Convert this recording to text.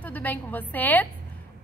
Tudo bem com vocês?